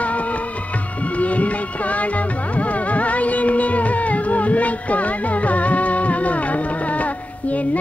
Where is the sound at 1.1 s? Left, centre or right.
Left.